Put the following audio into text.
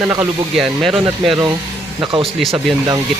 Na nakalubog yan, meron at merong nakausli sa bandang gitna.